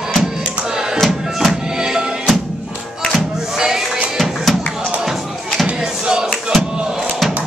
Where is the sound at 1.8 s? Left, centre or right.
Centre.